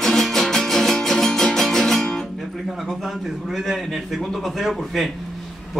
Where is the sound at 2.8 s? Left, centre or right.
Centre.